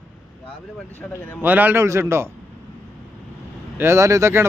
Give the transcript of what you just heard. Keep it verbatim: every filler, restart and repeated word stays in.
രാവിലെ വണ്ടി സ്റ്റാർട്ടാക്കാൻ ഞാൻ മുതലാളിനെ വിളിച്ചിട്ടുണ്ടോ? ഏതായാലും ഇതൊക്കെയാണ്.